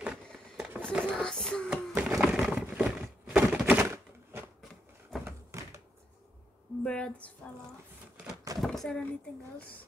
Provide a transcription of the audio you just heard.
This is awesome. Bruh, this fell off. Is there anything else?